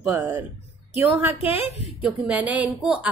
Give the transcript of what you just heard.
पर। क्यों हक है? क्योंकि मैंने इनको।